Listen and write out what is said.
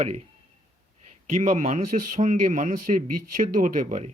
পারে, কিংবা মানুষের সঙ্গে মানুষের বিচ্ছেদ হতে পারে।